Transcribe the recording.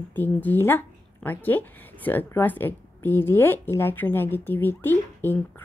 Tinggi lah. Okay, so across a period, electronegativity increase.